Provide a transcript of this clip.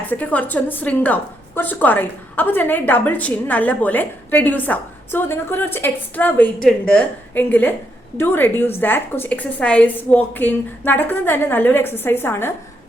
ഒക്കെ കുറച്ചൊന്ന് ശ്രിങ്ക് ആവും, കുറച്ച് കുറയും. അപ്പോൾ തന്നെ ഡബിൾ ചിൻ നല്ലപോലെ റെഡ്യൂസ് ആവും. സോ നിങ്ങൾക്കൊരു കുറച്ച് എക്സ്ട്രാ വെയിറ്റ് ഉണ്ട് എങ്കിൽ do reduce that. കുറച്ച് എക്സസൈസ്, വാക്കിംഗ്, നടക്കുന്നത് തന്നെ നല്ലൊരു എക്സസൈസ് ആണ്.